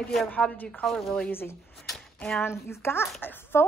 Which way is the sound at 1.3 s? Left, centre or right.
Left.